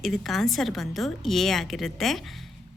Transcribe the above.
ಇದಕ್ಕೆ ಆನ್ಸರ್ ಬಂದು ಎ ಆಗಿರುತ್ತೆ.